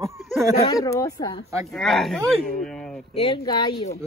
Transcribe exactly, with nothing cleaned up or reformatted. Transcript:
La rosa. Aquí está. El gallo.